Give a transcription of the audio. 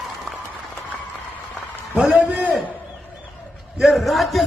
भले भी ये राज्य।